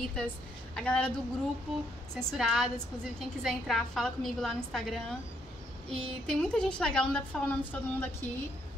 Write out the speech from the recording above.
A galera do grupo Censuradas, inclusive quem quiser entrar, fala comigo lá no Instagram. E tem muita gente legal, não dá pra falar o nome de todo mundo aqui.